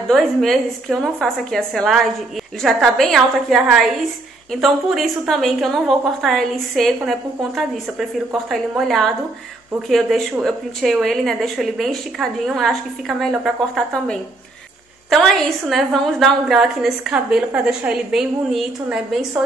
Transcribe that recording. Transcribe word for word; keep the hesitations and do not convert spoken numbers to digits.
Dois meses que eu não faço aqui a selagem e ele já tá bem alto aqui a raiz, então por isso também que eu não vou cortar ele seco, né, por conta disso. Eu prefiro cortar ele molhado, porque eu deixo, eu penteio ele, né, deixo ele bem esticadinho, eu acho que fica melhor pra cortar também. Então é isso, né, vamos dar um grau aqui nesse cabelo pra deixar ele bem bonito, né, bem soltinho.